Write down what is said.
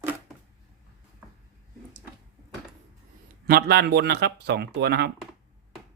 น็อตด้านบนนะครับ2ตัวนะครับ